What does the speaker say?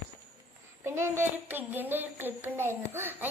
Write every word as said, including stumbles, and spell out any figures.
പിന്നെ എന്റെ ഒരു പിഗിന്റെ ഒരു ക്ലിപ്പ് ഉണ്ടായിരുന്നു. അത്.